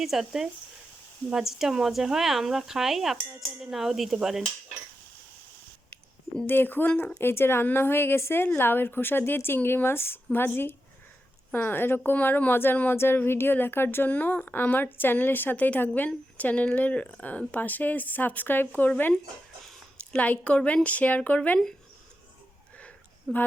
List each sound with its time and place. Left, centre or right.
0.0 s speech: centre
6.4 s a woman's voice: left
13.0 s a woman's voice: left
20.1 s a woman's voice: left
23.3 s speech: centre